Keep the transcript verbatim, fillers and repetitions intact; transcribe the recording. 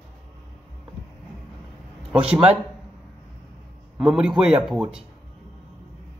Okimanyi mwe muli ku airport.